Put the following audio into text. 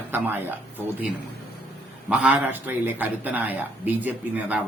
ശക്തമായ സ്വാധീനമുണ്ട്. മഹാരാഷ്ട്രയിലെ കരുത്തനായ BJP നേതാവ്.